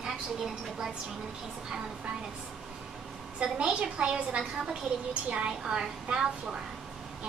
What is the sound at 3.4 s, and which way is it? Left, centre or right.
A woman's voice, right.